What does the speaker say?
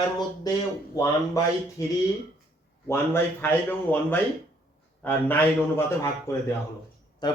মধ্যে 1/3, 1/5 এবং 1/9 অনুপাতে ভাগ করে দেওয়া হলো। তাহলে।